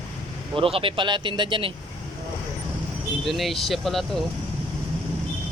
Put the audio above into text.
Puro kape pala tinda dyan eh. Indonesia pala to, oh.